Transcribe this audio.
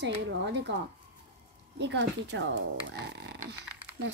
就要攞呢個叫做咩？